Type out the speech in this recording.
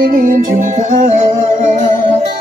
Ingin jumpa.